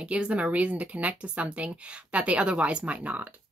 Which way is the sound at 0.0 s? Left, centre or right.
Right.